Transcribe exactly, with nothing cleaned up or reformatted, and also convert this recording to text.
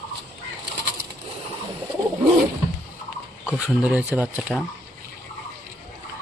খুব সুন্দর হয়েছে বাচ্চাটা।